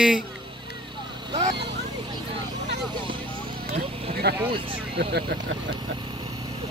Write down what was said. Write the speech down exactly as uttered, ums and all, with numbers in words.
Points.